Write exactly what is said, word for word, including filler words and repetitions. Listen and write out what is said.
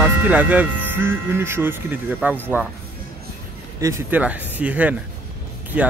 Parce qu'il avait vu une chose qu'il ne devait pas voir. Et c'était la sirène qui a.